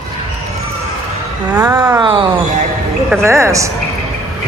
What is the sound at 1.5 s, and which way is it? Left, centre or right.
Speech, centre.